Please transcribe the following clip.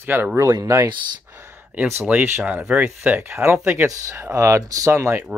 It's got a really nice insulation on it, very thick. I don't think it's sunlight.